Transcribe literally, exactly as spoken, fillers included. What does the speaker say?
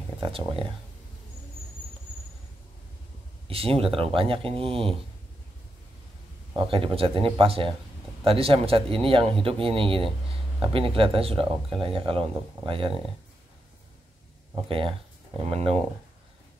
Kita coba ya. Isinya udah terlalu banyak ini. Oke, dipencet ini pas ya. Tadi saya mencet ini yang hidup ini gini. Tapi ini kelihatannya sudah oke lah ya kalau untuk layarnya. Oke ya, ini menu.